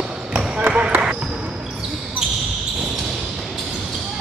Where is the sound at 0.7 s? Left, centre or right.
Right.